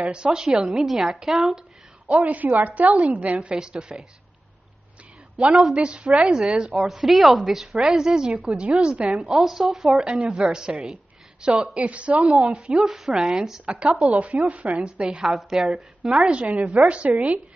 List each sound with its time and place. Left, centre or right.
0.1 s a woman's voice: centre
2.0 s a woman's voice: right
3.3 s a woman's voice: centre
5.5 s a woman's voice: centre
5.8 s a woman's voice: right
6.2 s a woman's voice: centre
9.3 s a woman's voice: centre; by 12.2 s right
12.5 s a woman's voice: centre
13.7 s a woman's voice: centre
15.2 s a woman's voice: centre
16.2 s a woman's voice: right